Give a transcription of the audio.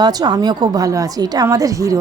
আছো, আমিও খুব ভালো আছি। এটা আমাদের হিরো।